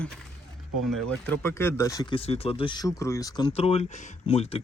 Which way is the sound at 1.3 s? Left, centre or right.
Centre.